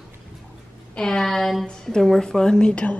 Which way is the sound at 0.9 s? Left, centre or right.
Centre.